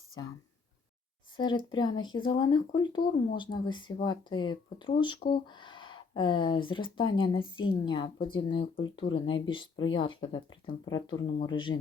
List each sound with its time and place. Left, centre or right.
1.4 s speech: centre